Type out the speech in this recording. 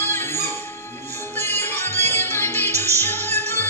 But your blade, it might be too sharp.